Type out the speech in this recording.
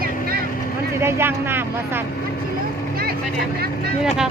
มันสิได้ยั่งน้ำว่าซั่น นี่นะคะ